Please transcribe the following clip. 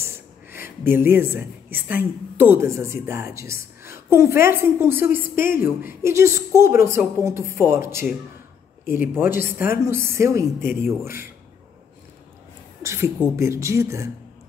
Beleza está em todas as idades. Conversem com seu espelho e descubra o seu ponto forte. Ele pode estar no seu interior. Onde ficou perdida?